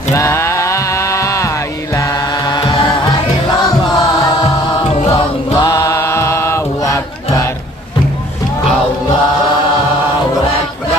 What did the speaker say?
La ilaha illallah, wallahu akbar. Allahu akbar.